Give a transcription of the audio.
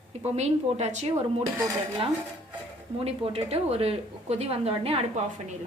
இப்போ மீன் போட்டாச்சு. ஒரு மூடி போட்டுடலாம். மூடி போட்டுட்டு ஒரு கொதி வந்த உடனே அடுப்பு ஆஃப் பண்ணிடலாம்.